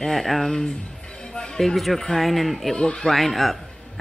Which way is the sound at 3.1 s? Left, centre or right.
Centre.